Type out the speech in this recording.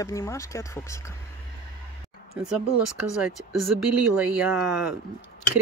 Обнимашки от Фоксика. Забыла сказать, забелила я.